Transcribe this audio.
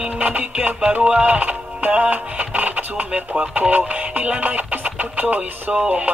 Niandike barua na nitume kwako, ila nahisi kutoisoma.